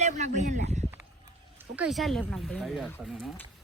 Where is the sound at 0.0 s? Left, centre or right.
Centre.